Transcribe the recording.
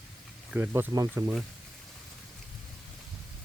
เกิดบ่สม่ำเสมอ